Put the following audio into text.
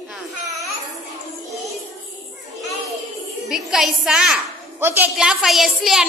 Big ஐஸா? Okay, clap for Esli.